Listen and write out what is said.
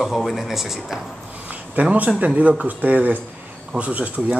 Jóvenes necesitados. Tenemos entendido que ustedes, con sus estudiantes,